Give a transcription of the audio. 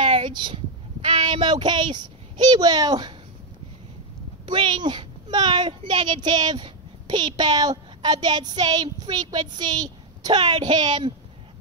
Urge. I'm okay. He will bring more negative people of that same frequency toward him.